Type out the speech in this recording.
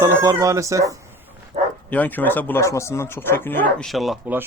Hastalık var maalesef. Yan kümese bulaşmasından çok çekiniyorum. İnşallah bulaş.